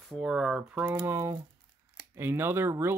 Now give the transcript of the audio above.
For our promo, another real